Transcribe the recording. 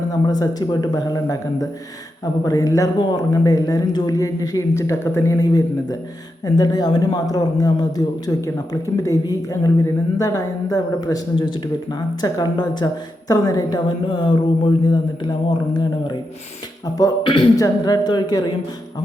നമ്മൾ സച്ചി പോയിട്ട് ബഹളം ഉണ്ടാക്കുന്നത്. അപ്പോൾ പറയും എല്ലാവർക്കും ഉറങ്ങണ്ടേ, എല്ലാവരും ജോലി കഴിഞ്ഞ് ക്ഷീണിച്ചിട്ടൊക്കെ തന്നെയാണ് ഈ വരുന്നത്, എന്താണ് അവന് മാത്രം ഉറങ്ങാൻ മതിയോ ചോദിക്കണം. അപ്പോഴേക്കും രവി അങ്ങനെ വരുന്നത്, എന്താടാ എന്താ ഇവിടെ പ്രശ്നം ചോദിച്ചിട്ട് വരുന്നത്. അച്ഛ കണ്ടോ അച്ഛ, ഇത്ര നേരമായിട്ട് അവൻ റൂം ഒഴിഞ്ഞ് തന്നിട്ടില്ല, അവൻ ഉറങ്ങുകയാണ് പറയും. അപ്പോൾ ചന്ദ്ര അടുത്ത വഴിക്ക് അറിയും.